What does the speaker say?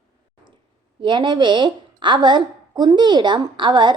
எனவே அவர் குந்தியிடம் அவர்